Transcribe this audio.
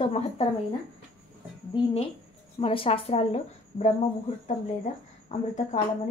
మహత్తరమైన దీన్నే మన శాస్త్రాల్లో బ్రహ్మ ముహూర్తం లేదా అమృతకాలం అని.